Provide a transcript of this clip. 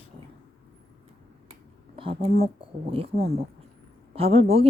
밥 안 먹고 이거만 먹어. 밥을 먹이.